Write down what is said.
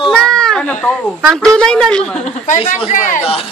Na! Ano to? Ang tunay na 500!